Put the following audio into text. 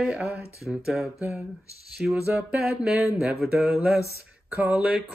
She was a bad man, nevertheless. Call it.